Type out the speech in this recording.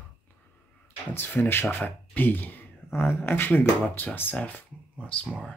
Let's finish off at P. I'll actually go up to SF once more.